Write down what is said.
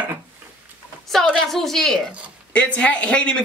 So that's who she is. It's Hayley.